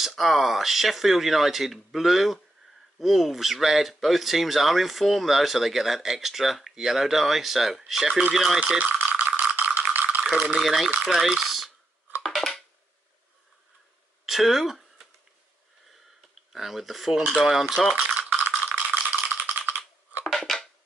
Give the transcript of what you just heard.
Are Sheffield United blue, Wolves red. Both teams are in form though, so they get that extra yellow die. So Sheffield United currently in 8th place. 2, and with the form die on top.